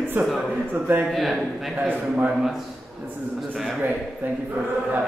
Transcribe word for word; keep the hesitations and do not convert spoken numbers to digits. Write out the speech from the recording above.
So, so thank you, Yeah, thank you very Pastor Martin. much. This is this is Pastor great. Thank you for having.